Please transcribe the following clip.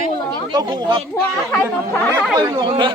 เต้าหู้ครับ หัวใครตกใคร